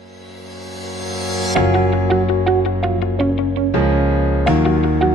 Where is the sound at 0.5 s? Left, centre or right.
Centre.